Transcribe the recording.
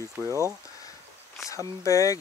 이고요.